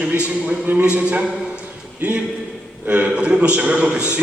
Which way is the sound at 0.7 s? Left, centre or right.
Right.